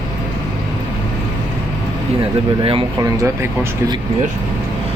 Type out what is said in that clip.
Yine de böyle yamuk olunca pek hoş gözükmüyor.